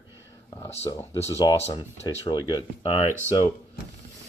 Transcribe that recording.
So this is awesome. Tastes really good. All right, so.